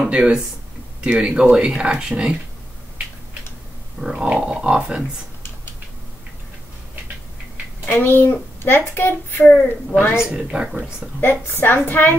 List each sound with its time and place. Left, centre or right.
0.0 s speech: centre
4.0 s speech: centre
7.8 s a child's voice: left
10.5 s speech: centre
11.1 s a child's voice: left